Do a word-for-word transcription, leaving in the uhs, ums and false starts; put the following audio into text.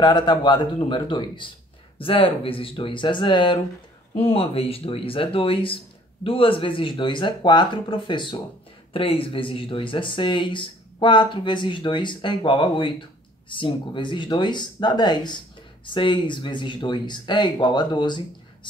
A tabuada do número dois. zero vezes dois é zero, um vezes dois é dois, duas vezes dois é quatro, professor. três vezes dois é seis, quatro vezes dois é igual a oito, cinco vezes dois dá dez, seis vezes dois é igual a doze,